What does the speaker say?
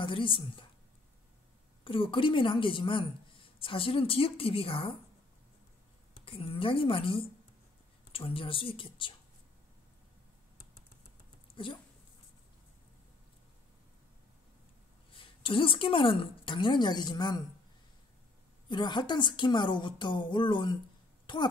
들이 있습니다. 그리고 그림에는 한 개지만 사실은 지역 DB가 굉장히 많이 존재할 수 있겠죠. 그죠? 전역 스키마는 당연한 이야기지만 이런 할당 스키마로부터 올라온 통합